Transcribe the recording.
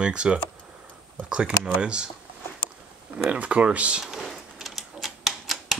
Makes a clicking noise. And then of course,